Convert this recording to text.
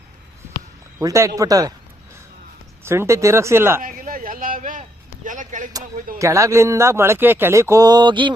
ಉಲ್ಟಾ ಇಟ್ಬಿಟ್ಟವ್ರೆ, ಶುಂಠಿ ತಿರುಗ್ಸಿಲ್ಲ. ಎಲ್ಲವೇ ಎಲ್ಲ ಕೆಳಗೆ ಹೋಯ್ತವೆ. ಕೆಳಗ್ಲಿಂದ ಮೊಳಕೆ ಕೆಳಕ್ ಹೋಗಿ.